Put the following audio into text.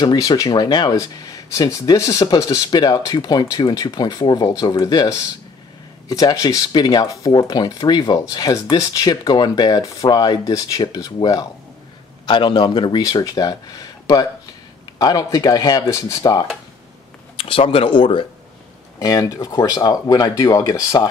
I'm researching right now is, since this is supposed to spit out 2.2 and 2.4 volts over to this, it's actually spitting out 4.3 volts. Has this chip gone bad, fried this chip as well? I don't know. I'm going to research that. But I don't think I have this in stock, so I'm going to order it. And of course, when I do, I'll get a socket.